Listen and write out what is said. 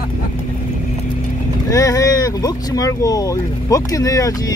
에헤, 먹지 말고 벗겨내야지.